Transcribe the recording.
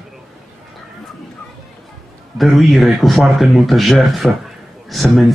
Dăruire, cu foarte multă jertfă, să mențină.